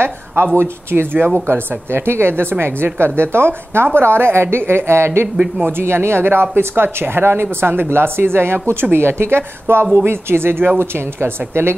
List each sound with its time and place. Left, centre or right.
0.6 s a woman's voice: right